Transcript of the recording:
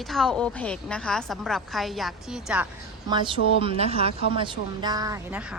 เทาโอเพกนะคะสำหรับใครอยากที่จะมาชมนะคะ เข้ามาชมได้นะคะ